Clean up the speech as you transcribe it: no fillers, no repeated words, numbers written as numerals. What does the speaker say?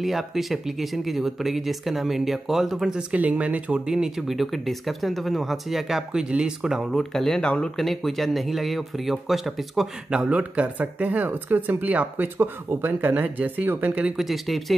लिए आपको इस एप्लीकेशन की जरूरत पड़ेगी जिसका नाम है इंडिया कॉल। तो फ्रेंड्स इसके लिंक मैंने छोड़ दी नीचे वीडियो के डिस्क्रिप्शन, तो फ्रेंड्स वहां से जाकर आपको इजीली इसको डाउनलोड कर लेना। डाउनलोड करने कोई चार्ज नहीं लगेगा, free of cost आप इसको डाउनलोड कर सकते हैं। उसके बाद सिंपली आपको इसको ओपन करना है। जैसे ही ओपन करें कुछ इस टाइप से।